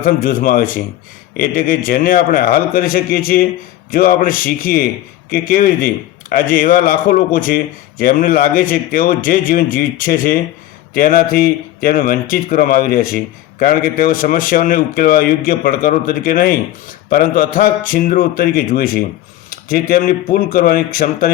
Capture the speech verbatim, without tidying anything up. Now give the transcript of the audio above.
પ્રથમ જૂથમાં આવે છે, એટલે કે જેને આપણે હલ કરી શકીએ છીએ જો આપણે શીખીએ કે કેવી રીતે. આજે એવા લાખો લોકો છે જેમને લાગે છે કે તેઓ જે જીવન જીવે છે તેનાથી તેમને વંચિત કરવામાં આવી રહ્યા છે, કારણ કે તેઓ સમસ્યાઓને ઉકેલવા યોગ્ય પડકારો તરીકે નહીં, પરંતુ અથાગ છિદ્રો તરીકે જુએ છે જે તેમની પુલ કરવાની ક્ષમતાને.